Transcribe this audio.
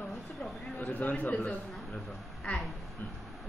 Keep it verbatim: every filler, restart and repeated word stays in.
So profit and loss Reserve and surplus. Reserve na? Reserve. Add. Hmm.